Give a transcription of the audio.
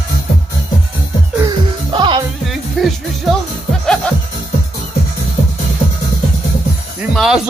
Ah, ich pisch mich auf. Im Arsch.